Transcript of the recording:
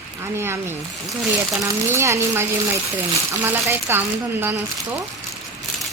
आणि आम्ही घरी येताना, मी आणि माझी मैत्रीण, आम्हाला काही कामधंदा नसतो.